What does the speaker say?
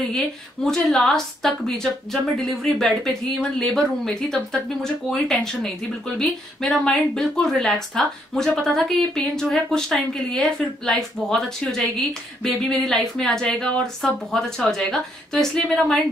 ये मुझे लास्ट तक भी, जब मैं डिलीवरी बेड पे थी, even labour room में थी, तब तक भी मुझे कोई टेंशन नहीं थी बिल्कुल भी। मेरा माइंड बिल्कुल रिलैक्स था। मुझे पता था कि ये पेन जो है कुछ टाइम के लिए है, फिर लाइफ बहुत अच्छी हो जाएगी, बेबी मेरी लाइफ में आ जाएगा और सब बहुत अच्छा हो जाएगा। तो इसलिए मेरा माइंड